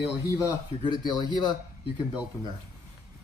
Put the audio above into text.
De La Riva. If you're good at De La Riva, you can build from there.